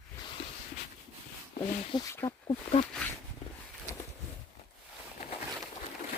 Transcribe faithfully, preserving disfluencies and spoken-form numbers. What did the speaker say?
กำลังกุบกับกุบกับ